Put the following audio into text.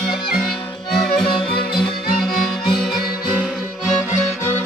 (no speech)